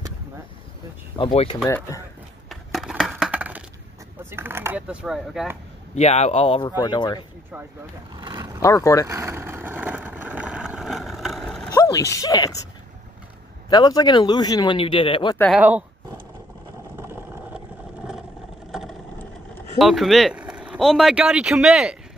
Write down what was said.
Commit, bitch. My boy commit. Let's see if we can get this right, okay? Yeah, I'll record, don't worry. Probably take a few tries, but okay. I'll record it. Holy shit! That looks like an illusion when you did it. What the hell? Oh, commit. Oh my god, he commit!